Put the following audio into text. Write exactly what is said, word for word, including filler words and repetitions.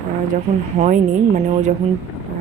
যখন হয়নি, মানে ও যখন।